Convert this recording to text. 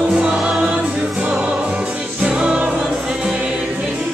Wonderful is your unfailing.